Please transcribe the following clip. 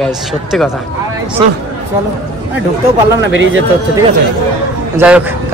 সত্যি কথা। সো চলো, ঢুকতেও পারলাম না, বেরিয়ে যেতে হচ্ছে, ঠিক আছে, যাই হোক।